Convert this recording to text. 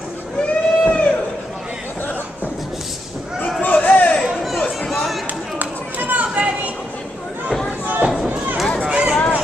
Good push, hey, good push, Come on, baby.